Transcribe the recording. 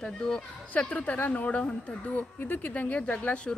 ಶತ್ರು ಥರ ನೋಡೋ ಅಂಥದ್ದು, ಇದಕ್ಕಿದ್ದಂಗೆ ಜಗಳ ಶುರು.